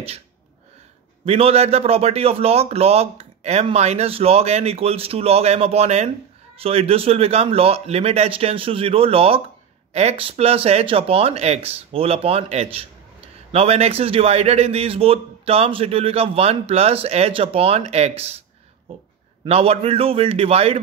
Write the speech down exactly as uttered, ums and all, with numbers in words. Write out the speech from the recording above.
We know that the property of log, log m minus log n equals to log m upon n. So it, this will become log, limit h tends to zero log x plus h upon x whole upon h. Now when x is divided in these both terms, it will become one plus h upon x. Now what we'll do, we'll divide.